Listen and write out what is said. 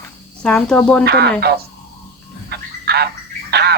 สามตัวบนตัวไหน ครับ 5